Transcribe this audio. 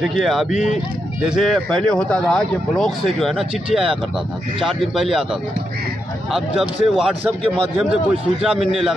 देखिए, अभी जैसे पहले होता था कि ब्लॉक से जो है ना चिट्ठी आया करता था, तो 4 दिन पहले आता था। अब जब से व्हाट्सएप के माध्यम से कोई सूचना मिलने लगा।